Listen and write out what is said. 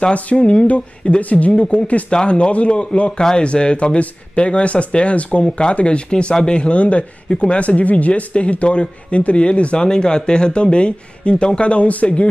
Estar se unindo e decidindo conquistar novos locais. Talvez pegam essas terras como Kattegat, quem sabe a Irlanda, e começa a dividir esse território entre eles lá na Inglaterra também. Então cada um seguiu.